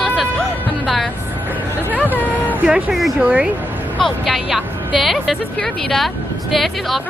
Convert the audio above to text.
I'm embarrassed. Do you want to show your jewelry? Oh, yeah. This is Pura Vida. This is all from